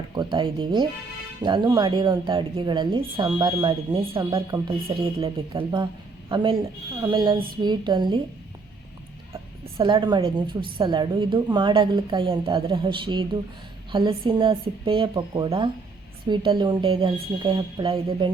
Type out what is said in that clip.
ಮಾಡ್ಕೋತಾ ಇದ್ದೀವಿ. ನಾನು ಮಾಡಿರೋಂಥ ಅಡುಗೆಗಳಲ್ಲಿ ಸಾಂಬಾರು ಮಾಡಿದ್ನಿ. ಸಾಂಬಾರು ಕಂಪಲ್ಸರಿ ಇರಲೇಬೇಕಲ್ವಾ? ಆಮೇಲೆ ನಾನು ಸ್ವೀಟಲ್ಲಿ ಸಲಾಡ್ ಮಾಡಿದ್ದೀನಿ, ಫ್ರೂಟ್ಸ್ ಸಲಾಡು. ಇದು ಮಾಡಾಗಲಕಾಯಿ ಅಂತ, ಅದರ ಹಸಿ. ಇದು ಹಲಸಿನ ಸಿಪ್ಪೆಯ ಪಕೋಡ. ಸ್ವೀಟಲ್ಲಿ ಉಂಡೆ ಇದೆ, ಹಲಸಿನಕಾಯಿ ಹಪ್ಪಳ ಇದೆ.